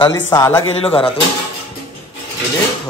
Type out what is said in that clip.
खाली 6ला गेलेलो घरातून गेले.